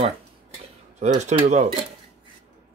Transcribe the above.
Anyway, so there's two of those.